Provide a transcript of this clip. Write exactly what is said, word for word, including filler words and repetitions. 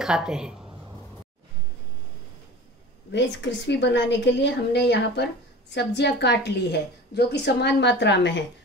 खाते हैं। Veg crispy बनाने के लिए हमने यहाँ पर सब्जियाँ काट ली है जो कि समान मात्रा में है।